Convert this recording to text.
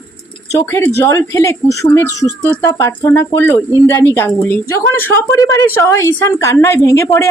চোখের জল ফেলে কুসুমের সুস্থতা প্রার্থনা করল ইন্দ্রাণী গাঙ্গুলি। যখন সপরিবারের সহ ঈশান কান্নায় ভেঙে পড়ে।